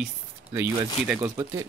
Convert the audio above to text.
The USB that goes with it.